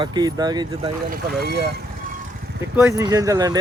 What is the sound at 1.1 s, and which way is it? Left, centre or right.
Speech, right.